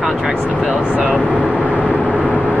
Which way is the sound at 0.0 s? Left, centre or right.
Centre.